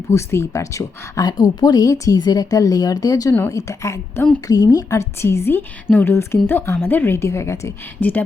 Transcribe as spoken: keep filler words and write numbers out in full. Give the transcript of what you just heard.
বুঝতেই পারছো। আর ওপরে চিজের একটা লেয়ার দেওয়ার জন্য এটা একদম ক্রিমি আর চিজি নুডলস কিন্তু আমাদের রেডি হয়ে গেছে, যেটা।